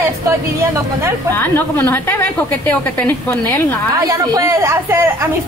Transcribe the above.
Estoy viviendo con él, pues. Ah, no, como no se te ve el coqueteo que tenés con él. Ah, ya no puede hacer a mis